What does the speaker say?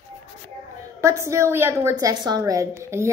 But still, we have the word text on red, and here.